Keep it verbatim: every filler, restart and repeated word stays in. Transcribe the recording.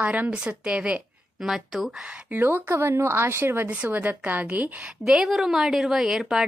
ಆರಂಭಿಸುತ್ತೇವೆ ಮತ್ತು ಲೋಕವನ್ನು ಆಶೀರ್ವದಿಸುವುದಕ್ಕಾಗಿ ದೇವರು ಮಾಡಿರುವ ಏರ್ಪಾಡು.